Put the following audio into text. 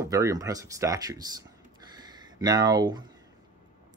Very impressive statues. Now,